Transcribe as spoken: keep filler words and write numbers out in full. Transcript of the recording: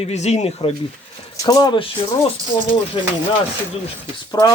Ревізійних робіт. Клавіші розположені на сідушці справа.